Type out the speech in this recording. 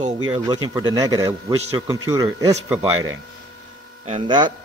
So we are looking for the negative, which your computer is providing. And that